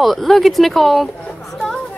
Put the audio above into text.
Look, it's Nicole. Stop.